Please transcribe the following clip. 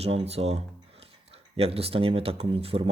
Bieżąco, jak dostaniemy taką informację.